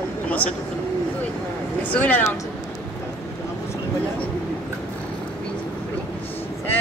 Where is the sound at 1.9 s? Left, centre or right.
Centre.